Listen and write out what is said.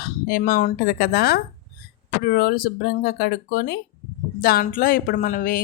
ఏమో ఉంటుంది కదా. ఇప్పుడు రోలు శుభ్రంగా కడుక్కొని దాంట్లో ఇప్పుడు మనం.